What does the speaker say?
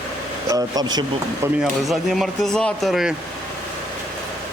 Там ще поміняли задні амортизатори.